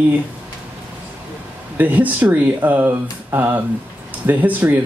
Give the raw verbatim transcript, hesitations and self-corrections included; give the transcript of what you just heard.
The history of um, the history of